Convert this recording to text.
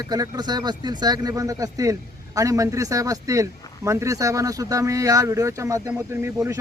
Collector साहेब असतील, सहाय्यक निबंधक असतील आणि मंत्री साहेब असतील, मंत्री साहेबांना सुद्धा मी या व्हिडिओच्या माध्यमातून मी बोलू शकतो.